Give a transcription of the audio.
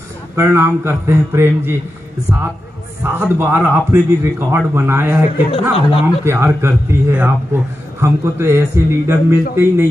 प्रणाम करते हैं प्रेम जी। सात बार आपने भी रिकॉर्ड बनाया है, कितना अवाम प्यार करती है आपको। हमको तो ऐसे लीडर मिलते ही नहीं।